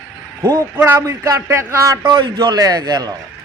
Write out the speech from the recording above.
খুকড়া বিকা টেকাটই জ্বলে গেল।